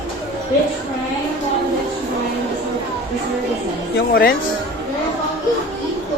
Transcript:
Rich Prime, One Rich Prime, the services. Yung orange?